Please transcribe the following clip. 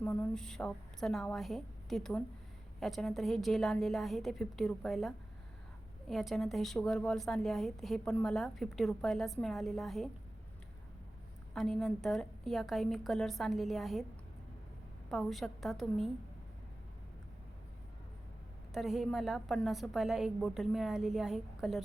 म्हणून शॉपचं नाव आहे तिथून. याच्यानंतर हे जेल आणलेलं आहे ते 50 रुपयाला. याच्यानंतर हे शुगर बॉल्स आणले आहेत, हे पण मला 50 रुपयालाच मिळालेलं आहे. आणि नंतर या काही मी कलर्स आणलेले आहेत, पाहू शकता तुम्ही. तर हे मला 50 रुपयाला एक बॉटल मिळालेली आहे कलर.